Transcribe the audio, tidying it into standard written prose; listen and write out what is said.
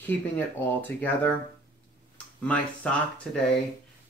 Keeping it all together. My sock today